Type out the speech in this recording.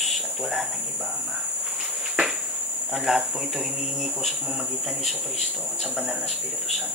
At wala nang iba, Ama. Ang lahat po ito hinihingi ko sa pamamagitan ni Kristo at sa Banal na Espiritu Santo.